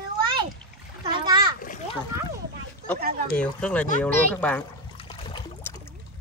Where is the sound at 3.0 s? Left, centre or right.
Right.